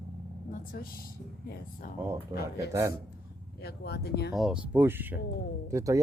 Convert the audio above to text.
No coś jest. O, O, tu jakie jest. Ten. Jak ładnie. O, spójrzcie. O. Ty to.